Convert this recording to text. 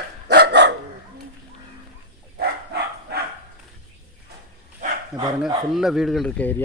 பாருங்கள், ஃபுல்லாக வீடுகள் இருக்க ஏரியா.